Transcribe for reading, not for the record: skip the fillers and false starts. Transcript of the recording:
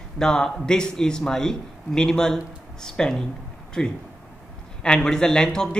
This is my minimal spanning tree. And what is the length of